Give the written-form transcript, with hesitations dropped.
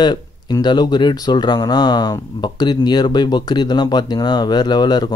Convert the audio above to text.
இந்த அளவுக்கு ரேட் சொல்கிறாங்கன்னா பக்ரீத் நியர்பை பக்ரீதெல்லாம் பார்த்தீங்கன்னா வேறு லெவலாக இருக்கும்.